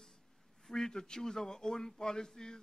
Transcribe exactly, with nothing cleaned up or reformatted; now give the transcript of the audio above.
Free to choose our own policies.